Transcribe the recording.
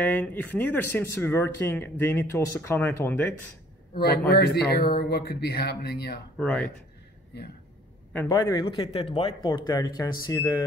And if neither seems to be working, they need to also comment on that. Right, where's the error? What could be happening? Yeah. Right. Yeah. And by the way, look at that whiteboard there. You can see the